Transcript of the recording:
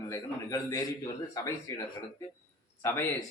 நிலைகளும் நிகழ்ந்தேறிட்டு வருது. சபை சீடர்களுக்கு சபையை.